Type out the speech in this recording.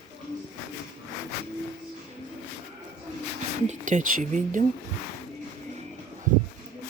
Дитячий відділ.